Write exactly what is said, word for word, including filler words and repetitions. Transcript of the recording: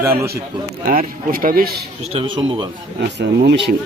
গ্রাম রশিদপুর। আর post office? Post office Shambhuganj. আচ্ছা, ময়মনসিংহ।